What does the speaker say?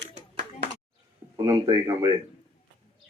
पूनमताई Kamble.